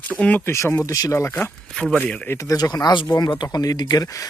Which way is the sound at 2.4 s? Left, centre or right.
Left.